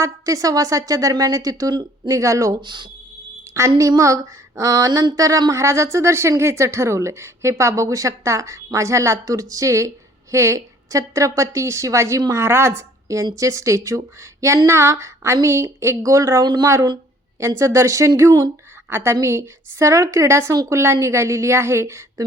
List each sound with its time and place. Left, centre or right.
0.0 s a woman's voice: right
2.1 s a woman's voice: right
16.4 s speech: right
17.4 s a woman's voice: right
18.9 s a woman's voice: right